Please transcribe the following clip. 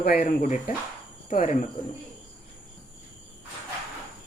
പയറും കൂടിയിട്ട് തോരൻ വെക്കുന്നു.